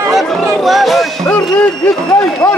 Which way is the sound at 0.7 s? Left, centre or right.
Centre.